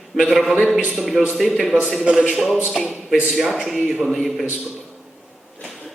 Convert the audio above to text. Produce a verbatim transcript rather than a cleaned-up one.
Митрополит містоблюститель Василь Величковський висвячує його на єпископа.